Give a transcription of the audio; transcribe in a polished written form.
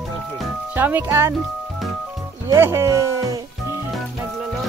Shamik an. Yay! Naglolo.